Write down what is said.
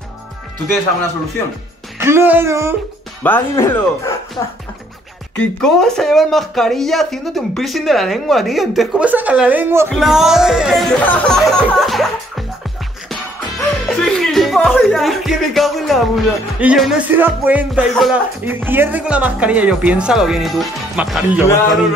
¿Tú tienes alguna solución? ¡Claro! Va, dímelo. ¿Que cómo vas a llevar mascarilla haciéndote un piercing de la lengua, tío? Entonces, ¿cómo sacas la lengua? ¡Claro! ¡Soy gilipollas! Es que me cago en la puta. Y yo no se da cuenta. Y R con la mascarilla. Y yo, piénsalo bien. Y tú, mascarilla, claro, mascarilla.